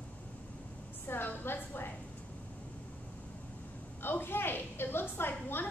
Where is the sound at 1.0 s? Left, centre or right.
Left.